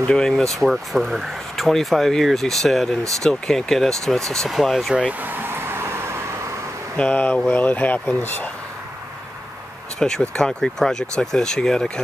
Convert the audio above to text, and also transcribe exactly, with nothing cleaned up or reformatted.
Doing this work for twenty-five years, he said, and still can't get estimates of supplies right. Uh, well, it happens. Especially with concrete projects like this, you gotta kind